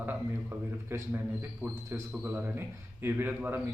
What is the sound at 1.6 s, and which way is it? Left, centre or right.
A man's voice, centre.